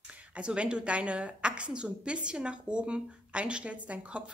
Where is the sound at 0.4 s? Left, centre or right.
Centre.